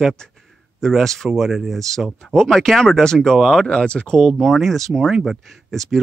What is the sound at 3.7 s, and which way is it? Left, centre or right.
Speech, centre.